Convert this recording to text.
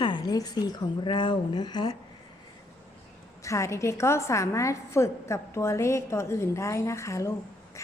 ค่ะเลข 4 ของเรานะคะ ค่ะเด็กๆก็สามารถฝึกกับตัวเลขตัวอื่นได้นะคะลูก